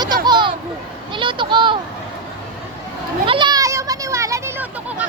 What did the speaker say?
Niluto ko! Niluto ko! Hala, ayaw maniwala. Niluto ko.